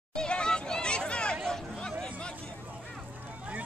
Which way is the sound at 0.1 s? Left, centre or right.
Centre.